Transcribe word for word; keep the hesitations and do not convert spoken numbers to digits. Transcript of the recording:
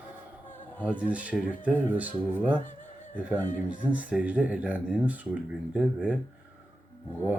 Hadis-i şerifte Resulullah Efendimizin secde edenlerin sulbünde ve.